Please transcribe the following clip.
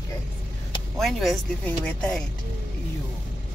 Guys, when you were sleeping, you were tired. You.